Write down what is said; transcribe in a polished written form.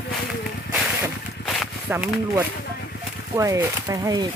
สำรวจ กล้วยไปให้